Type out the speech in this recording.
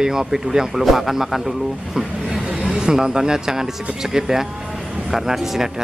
Ngopi dulu, yang belum makan makan dulu. Nontonnya jangan di skip-skip ya, karena di sini ada.